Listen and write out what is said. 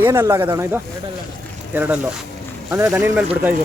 ಏನಲ್ಲಾಗದಣ್ಣ ಇದು? ಎರಡಲ್ಲು. ಅಂದರೆ ದನಿಲ್ ಮೇಲೆ ಬಿಡ್ತಾ ಇದ್ದೀರಾ?